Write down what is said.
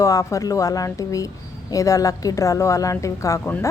ఆఫర్లు అలాంటివి, ఏదో లక్కీ డ్రాలు అలాంటివి కాకుండా.